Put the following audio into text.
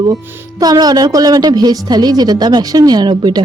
তো আমরা অর্ডার করলাম একটা ভেজ থালি, যেটার দাম 199 টাকা।